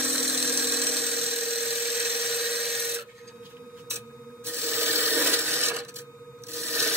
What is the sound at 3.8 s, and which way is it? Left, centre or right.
Rub, centre.